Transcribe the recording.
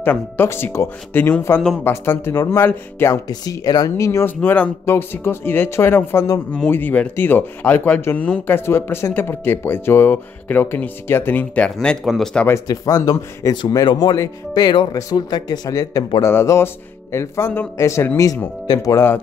Tan tóxico. Tenía un fandom bastante normal, que aunque sí eran niños, no eran tóxicos, y de hecho era un fandom muy divertido, al cual yo nunca estuve presente porque pues yo creo que ni siquiera tenía internet cuando estaba este fandom en su mero mole. Pero resulta que salió temporada 2, el fandom es el mismo, temporada